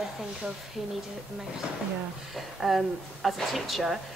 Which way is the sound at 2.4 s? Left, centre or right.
Centre.